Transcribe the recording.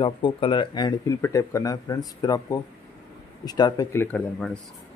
आपको colour and fill पे tap करना है फ्रेंड्स। फिर आपको स्टार पे क्लिक कर देना फ्रेंड्स।